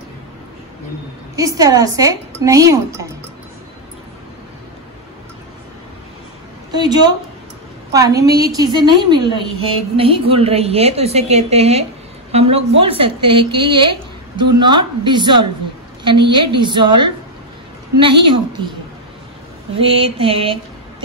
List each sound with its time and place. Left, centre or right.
1.3 s a woman's voice: centre
6.7 s a woman's voice: centre
17.9 s a woman's voice: centre
19.8 s a woman's voice: centre